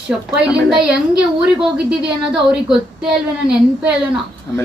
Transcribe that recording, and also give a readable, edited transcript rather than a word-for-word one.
ಯಪ್ಪ, ಇಲ್ಲಿಂದ ಹೆಂಗೆ ಊರಿಗೆ ಹೋಗಿದ್ದೀವಿ ಅನ್ನೋದು ಅವ್ರಿಗೆ ಗೊತ್ತೇ ಅಲ್ವೇನೋ, ನೆನಪೇ ಅಲ್ವೇನೋ.